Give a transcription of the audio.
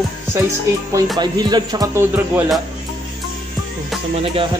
Size 8.5. Heel drag tsaka toe drag wala. Sa mga naghahanap.